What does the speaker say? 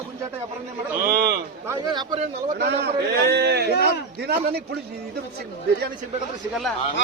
ಗುಂಜಾಟ ವ್ಯಾಪಾರನೇ ಮಾಡೋದು. ದಿನ ನನಗೆ ಪುಳಿ ಇದು ಬಿರಿಯಾನಿ ಸಿಗ್ಬೇಕಂದ್ರೆ ಸಿಗಲ್ಲ.